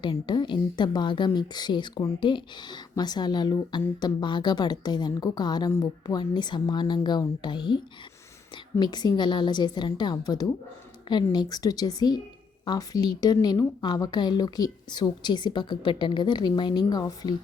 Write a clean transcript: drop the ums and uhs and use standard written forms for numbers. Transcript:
ఎంత బాగా మిక్స్ చేసుకుంటే మసాలాలు అంత బాగా పడతాయి అనుకో, కారం ఉప్పు అన్నీ సమానంగా ఉంటాయి. మిక్సింగ్ అలా అలా చేశారంటే అవ్వదు. అండ్ నెక్స్ట్ వచ్చేసి హాఫ్ లీటర్ నేను ఆవకాయలోకి సోక్ చేసి పక్కకు పెట్టాను కదా, రిమైనింగ్ హాఫ్